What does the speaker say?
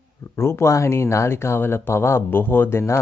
රූපවාහිනී නාලිකාවල පවා බොහෝ දෙනා.